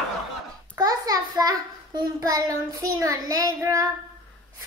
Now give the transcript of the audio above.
Cosa fa un palloncino allegro?